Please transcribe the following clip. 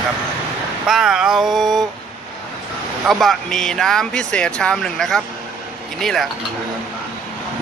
ครับ ป้าเอาบะหมี่น้ำพิเศษชามหนึ่งนะครับ กินนี่แหละ